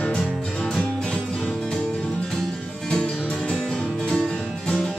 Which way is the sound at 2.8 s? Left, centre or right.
Centre.